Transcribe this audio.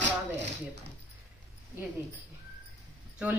आ गया ये देखिए।